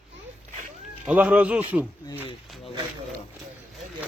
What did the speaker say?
Allah razı olsun.